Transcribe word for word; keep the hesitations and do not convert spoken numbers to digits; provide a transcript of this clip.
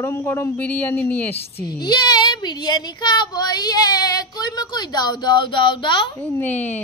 গরম গরম বিরিয়ানি নিয়ে এসেছি। ইয়ে বিরিয়ানি খাবো, ইয়ে কই মা কই, দাও দাও দাও দাও। এই নে।